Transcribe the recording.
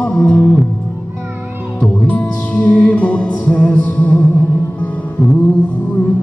또 잊지 못해서.